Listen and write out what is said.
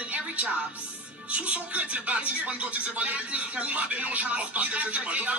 In every jobs. Si w se yon kretyen batis, pannkotis, evanjelik, ou mande yon jou off paske se dimanch. Ou fè.